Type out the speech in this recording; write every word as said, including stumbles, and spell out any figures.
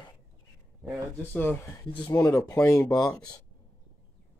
Yeah, just uh, he just wanted a plain box.